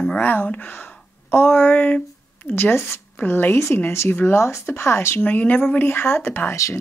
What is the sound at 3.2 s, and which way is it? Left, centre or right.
Speech, left.